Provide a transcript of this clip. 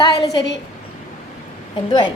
ആയാലും ശരി, എന്തുമായാലും.